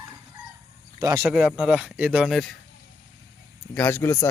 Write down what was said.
তো আশা করি আপনারা এ ধরনের ঘাসগুলো চাষ।